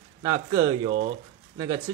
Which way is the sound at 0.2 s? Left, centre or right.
Centre.